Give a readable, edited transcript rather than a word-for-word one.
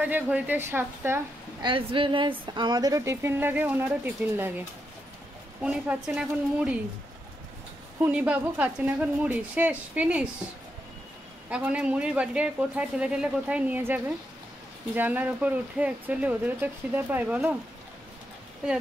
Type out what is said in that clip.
যে ঘড়িতে 7টা, as well as আমাদেরও টিফিন লাগে, ওনারও টিফিন লাগে। উনি খাচ্ছেন এখন মুড়ি, উনি বাবু খাচ্ছেন এখন মুড়ি, শেষ, ফিনিশ। এখন এই মুড়ির বাটিটাকে কোথায় ঠেলে ঠেলে কোথায় নিয়ে যাবে, জানলার ওপর উঠে। অ্যাকচুয়ালি ওদেরও তো খিদে পায় বলো। তো।